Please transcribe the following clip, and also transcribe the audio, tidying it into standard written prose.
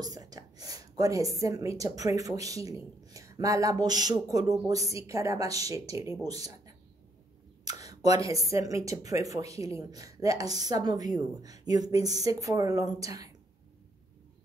God has sent me to pray for healing. God has sent me to pray for healing. There are some of you, you've been sick for a long time.